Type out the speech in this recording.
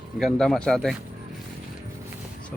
Ganda, mga sate. So,